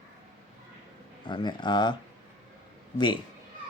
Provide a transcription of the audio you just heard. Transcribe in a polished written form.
અને આ બે.